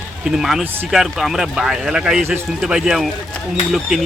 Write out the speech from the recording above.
কিন্তু মানুষ শিকার আমরা এলাকায় এসে শুনতে পাই যে অমুক লোককে নিয়ে।